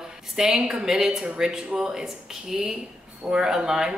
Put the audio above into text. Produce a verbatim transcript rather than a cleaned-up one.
Staying committed to ritual is key for alignment.